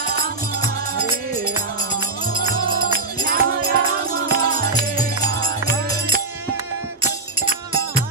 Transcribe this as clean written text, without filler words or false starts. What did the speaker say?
Hare Rama, Rama Rama, Hare Hare.